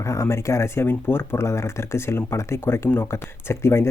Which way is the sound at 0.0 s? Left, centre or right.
Left.